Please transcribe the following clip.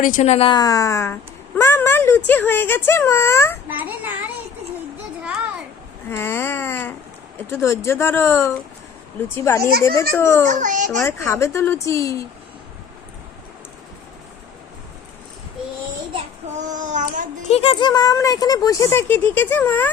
না না মা, মা লুচি হয়ে গেছে মা। না রে না রে, একটু ধৈর্য ধর। হ্যাঁ একটু ধৈর্য ধরো, লুচি বানিয়ে দেবে তো, তোমাদের খাবে তো লুচি। এই দেখো আমার। ঠিক আছে মা, আমরা এখানে বসে থাকি, ঠিক আছে মা?